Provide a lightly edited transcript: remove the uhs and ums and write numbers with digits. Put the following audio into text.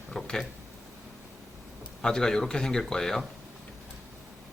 이렇게 바지가 이렇게 생길 거예요.